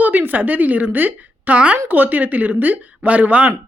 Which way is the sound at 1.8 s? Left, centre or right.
Right.